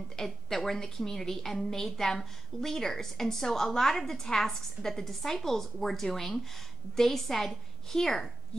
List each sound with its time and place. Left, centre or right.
0.1 s a woman's voice: centre